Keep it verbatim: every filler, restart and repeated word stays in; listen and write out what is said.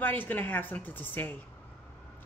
Everybody's gonna have something to say.